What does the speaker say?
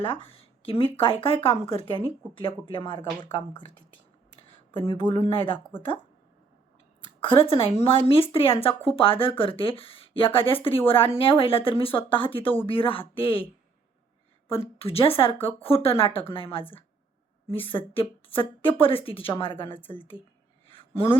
की मी काय काय काम करते आणि कुठल्या कुठल्या मार्गावर काम करते ती. पण मी बोलून नाही दाखवत हं. खरंच नाही. मी स्त्रियांचा खूप आदर करते. एखाद्या स्त्रीवर अन्याय व्हायला तर मी स्वतः तिथं उभी राहते, पण तुझ्यासारखं खोटं नाटक नाही माझं. मी सत्य सत्य परिस्थितीच्या मार्गानं चालते म्हणून.